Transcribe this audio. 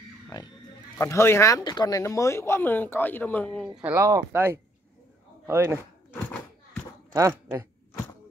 Đấy. Còn hơi hám thì con này nó mới quá mà có gì đâu mà phải lo. Đây. Hơi này. Ha, đây.